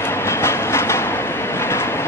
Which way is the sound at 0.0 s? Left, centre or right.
Left.